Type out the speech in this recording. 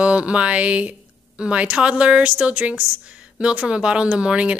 My toddler still drinks milk from a bottle in the morning and